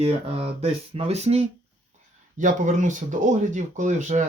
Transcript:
Десь навесні я повернуся до оглядів, коли вже.